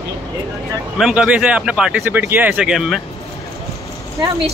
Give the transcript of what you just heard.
Ma'am, कभी ऐसे आपने पार्टिसिपेट किया है ऐसे गेम में? मैं हमेशा।